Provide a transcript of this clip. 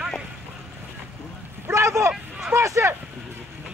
Μπράβο! Σπάσε!